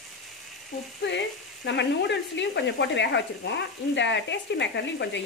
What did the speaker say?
உப்பு நம்ம நூடுல்ஸ்லேயும் கொஞ்சம் போட்டு வேக வச்சுருக்கோம், இந்த டேஸ்டி மேக்கர்லேயும் கொஞ்சம்.